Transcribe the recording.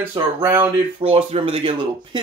Are rounded, frosted. Remember, they get a little pit.